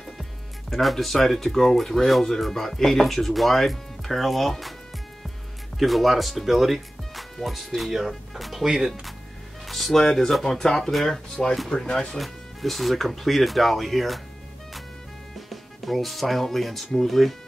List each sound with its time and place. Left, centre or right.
0.7 s speech: centre
5.8 s speech: centre
9.7 s speech: centre
11.4 s speech: left
12.2 s speech: centre
15.5 s speech: centre